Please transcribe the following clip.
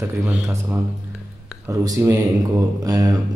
तकरीबन था सामान, और उसी में इनको।